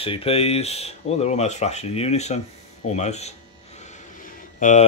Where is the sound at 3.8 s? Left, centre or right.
Left.